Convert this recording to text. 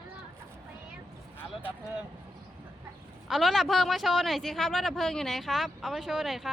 หารถดับเพลิง เอารถดับเพลิงมาโชว์หน่อยสิครับรถดับเพลิงอยู่ไหนครับ เอามาโชว์หน่อยครับ